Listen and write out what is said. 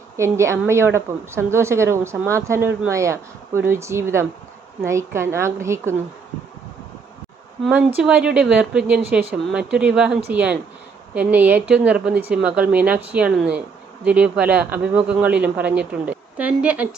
എന്റെ അമ്മയോടൊപ്പം സന്തോഷകരവും സമാധാനപരവുമായ ഒരു ജീവിതം നയിക്കാൻ ആഗ്രഹിക്കുന്നു. മഞ്ജു വാര്യരുടെ വേർപിരിഞ്ഞതിനു ശേഷം മറ്റൊരു വിവാഹം ചെയ്യാൻ എന്നെ ഏറ്റവും നിർബന്ധിച്ചത് മകൾ മീനാക്ഷിയാണെന്ന് ദിലീപ് പല അഭിമുഖങ്ങളിലും പറഞ്ഞിട്ടുണ്ട്. തന്റെ.